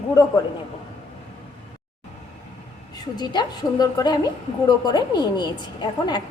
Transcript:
গুঁড়ো করে নেব। সুজিটা সুন্দর করে আমি গুঁড়ো করে নিয়ে নিয়েছি। এখন এক